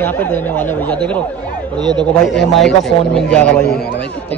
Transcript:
यहाँ पे देने वाले भैया, देख रहे हो। और ये देखो भाई MI का फोन मिल जाएगा भाई।